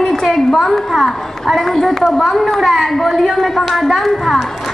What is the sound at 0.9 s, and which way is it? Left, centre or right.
A woman's voice, centre.